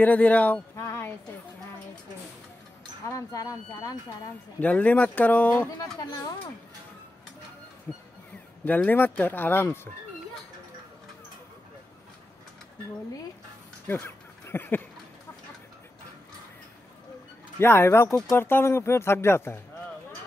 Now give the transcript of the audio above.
धीरे धीरे आओ। हाँ हाँ, ऐसे ऐसे, हाँ ऐसे, आराम से आराम से आराम से आराम से। जल्दी मत करो, जल्दी मत करना हो, जल्दी मत कर, आराम से। गोली। या आई बाप खूब करता ना, फिर थक जाता है।